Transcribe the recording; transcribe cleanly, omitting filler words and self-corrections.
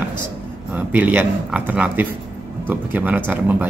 pilihan alternatif untuk bagaimana cara membayar.